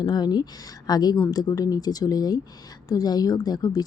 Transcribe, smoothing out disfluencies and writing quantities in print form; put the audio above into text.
হয়নি, আগেই ঘুম থেকে উঠে নিচে চলে যাই। তো যাই হোক, দেখো।